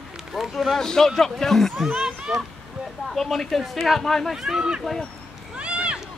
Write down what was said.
Well done, Ed. Don't drop, Kel. Go on, Monica, stay out, my stay with your player.